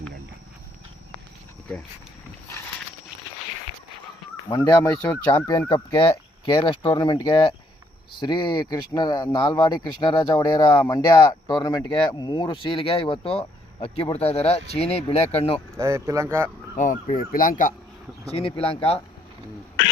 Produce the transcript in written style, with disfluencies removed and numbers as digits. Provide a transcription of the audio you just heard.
Okay, Mandya Mysuru champion ಕಪ್ಗೆ, KRS ಟೂರ್ನಮೆಂಟ್ಗೆ, Shri Krishna Nalwadi Krishnaraja ಒಡೆಯರ ಮಂಡ್ಯ ಟೂರ್ನಮೆಂಟ್ಗೆ ಮೂರು ಸೀಲ್ಗೆ ಇವತ್ತು ಅಕ್ಕಿ ಬಿಡ್ತಾ ಇದ್ದಾರೆ. ಚೀನಿ ಬಿಳೆ ಕಣ್ಣು. ಪಿಲಂಕ. ಹ್ಞೂ, ಪಿಲಾಂಕ, ಚೀನಿ ಪಿಲಾಂಕ.